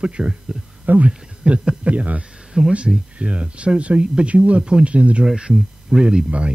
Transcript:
Butcher. Oh, really? Yeah. Oh, I see. Yes. So, but you were pointed in the direction, really, by